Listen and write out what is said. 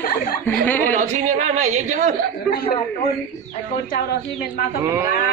រកស៊ីមានបានម៉េចនិយាយចឹង កូនឲ្យកូនចៅរកស៊ីមានបានសុខចម្រើន។